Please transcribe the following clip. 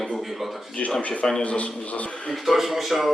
W długich lotach się Gdzieś tam się fajnie I ktoś musiał.